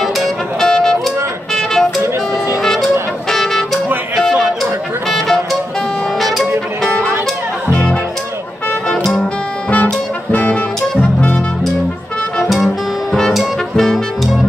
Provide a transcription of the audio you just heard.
Wait, it's not work.